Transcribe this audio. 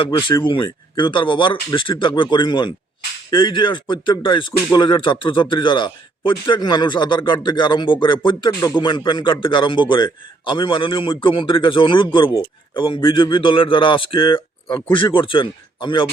থাকবে শ্রীভূমি, কিন্তু তার বাবার ডিস্ট্রিক্ট থাকবে করিমগঞ্জ। এই যে প্রত্যেকটা স্কুল কলেজের ছাত্রছাত্রী যারা, প্রত্যেক মানুষ আধার কার্ড থেকে আরম্ভ করে প্রত্যেক document, pan card থেকে আরম্ভ করে, আমি মাননীয় মুখ্যমন্ত্রীর কাছে অনুরোধ করব এবং বিজেপি দলের যারা আজকে খুশি করছেন, আমি।